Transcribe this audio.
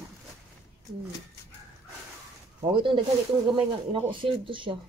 Mao itong daghan itong gamay nga nako sealed to siya.